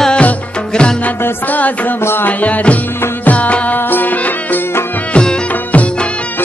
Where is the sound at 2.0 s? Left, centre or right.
Left.